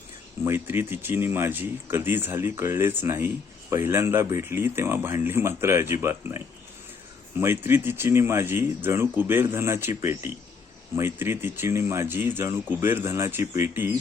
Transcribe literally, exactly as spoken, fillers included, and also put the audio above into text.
मैत्री तिची नि माझी कधी झाली कळलेच नाही. पहिल्यांदा भेटली तेव्हा भांडली मात्र अजिबात नाही. मैत्री तिची नि माझी जणू कुबेर धनाची पेटी. मैत्री तिची नि माझी जणू कुबेर धनाची पेटी.